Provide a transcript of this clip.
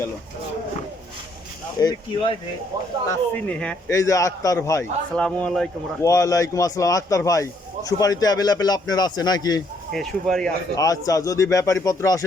গেল। কি হয়েছে পাচ্ছি নি, হ্যাঁ। এই যে আক্তার ভাই। আসসালামু আলাইকুম। ওয়ালাইকুম আসসালাম। আক্তার ভাই, সুপারিতে অ্যাভেলেবেল আপনার আছে নাকি? হ্যাঁ, সুপারি আছে। আচ্ছা, যদি ব্যাপারী পত্র আসে।